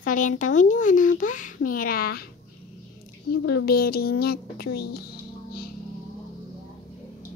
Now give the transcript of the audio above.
Kalian tahu ini warna apa? Merah. Ini blueberry-nya cuy.